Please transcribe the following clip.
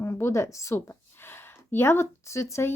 Буде супер. Я от цей.